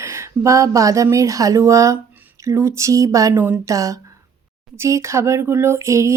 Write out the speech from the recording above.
বা বাদামের হালুয়া, লুচি বা নোনতা। যে খাবারগুলো এড়িয়ে।